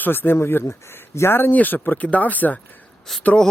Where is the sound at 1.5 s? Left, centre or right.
Left.